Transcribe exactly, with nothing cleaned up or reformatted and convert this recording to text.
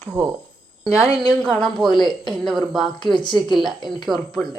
അപ്പോൾ ഞാൻ ഇനിയും കാണാൻ പോയാൽ എന്നവർ ബാക്കി വെച്ചേക്കില്ല, എനിക്ക് ഉറപ്പുണ്ട്.